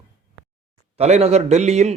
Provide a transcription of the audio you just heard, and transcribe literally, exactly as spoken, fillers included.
தலைநகர் டெல்லியில்.